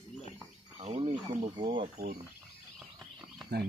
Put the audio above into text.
ಅವನು ಇಕ್ಕೊಂಬ ಪೋವ ಪೋರು.